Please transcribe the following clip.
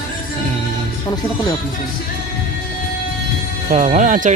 Mana shuni qilyapmiz. Ha, mana ancha.